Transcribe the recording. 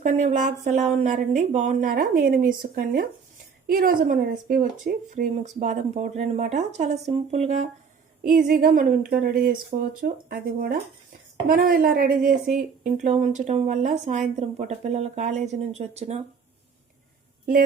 Sukanya vlogs ఎలా ఉన్నారండి? బాగున్నారా? నేను మీ సుకన్య. ఈరోజు మన రెసిపీ వచ్చి ఫ్రీ మిక్స్ బాదం పౌడర్ అనమాట. చాలా సింపుల్గా ఈజీగా మనం ఇంట్లో రెడీ చేసుకోవచ్చు. అది కూడా మనం ఇలా రెడీ చేసి ఇంట్లో ఉంచడం వల్ల సాయంత్రం పూట పిల్లలు కాలేజీ నుంచి వచ్చిన లేదా.